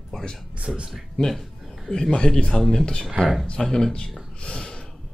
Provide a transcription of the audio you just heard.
わけじゃん。そうですね。ね。まあ平均3年としようか。はい。 3、4年としようか。